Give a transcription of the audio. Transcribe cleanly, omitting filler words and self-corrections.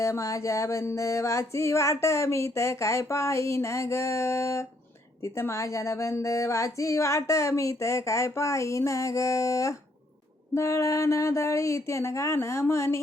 माझ्या बंधवाची वाट मी तर काय पाहिन ग. तिथं माझ्या बंधवाची वाट मी तर काय पाहिन ग. दळण दळीतेन गाणं म्हणी.